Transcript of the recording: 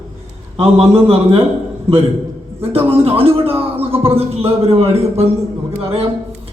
അവൻ വന്നെന്ന് പറഞ്ഞാൽ വരും. എന്നിട്ട് വന്നിട്ട് അനുവേട്ടാ എന്നൊക്കെ പറഞ്ഞിട്ടുള്ള പരിപാടി. അപ്പം നമുക്കിതറിയാം.